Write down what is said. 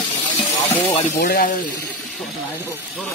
బాబు అది బోర్డు కాదు.